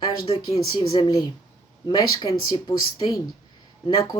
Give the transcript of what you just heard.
Аж до кінців землі. Мешканці пустинь на.